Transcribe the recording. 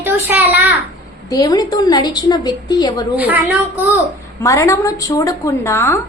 మెతూషెల. దేవునితో నడిచిన వ్యక్తి ఎవరు? హనోకు. మరణమును చూడకుండా.